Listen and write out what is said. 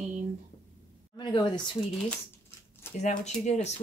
I'm going to go with the Sweeties. Is that what you did? A